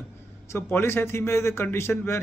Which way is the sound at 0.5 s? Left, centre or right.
Left.